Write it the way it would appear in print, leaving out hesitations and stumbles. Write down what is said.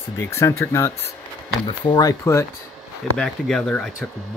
The eccentric nuts, and before I put it back together, I took